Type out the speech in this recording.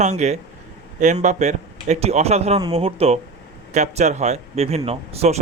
সঙ্গে এমবাপের একটি অসাধারণ মুহূর্ত ক্যাপচার হয় বিভিন্ন সোশ্যাল।